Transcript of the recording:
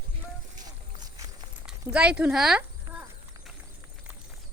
जा इथून. हा.